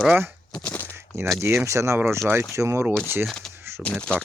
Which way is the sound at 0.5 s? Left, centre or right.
Left.